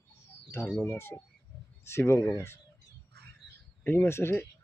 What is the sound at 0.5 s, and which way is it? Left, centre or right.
Speech, left.